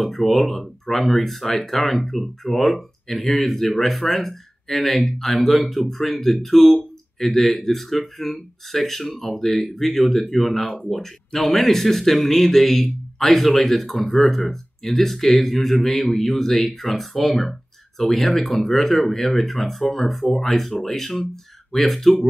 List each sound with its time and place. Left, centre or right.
0.0 s speech: centre